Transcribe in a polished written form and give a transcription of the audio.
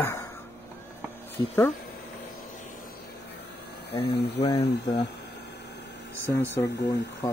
Heater, and when the sensor going hot.